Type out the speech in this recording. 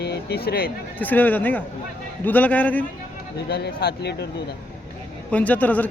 तिसरे आहेत. तिसऱ्या वेतात नाही का? दुधाला काय राहतील? दुधाले 7 लिटर दूध आहे. 75,000.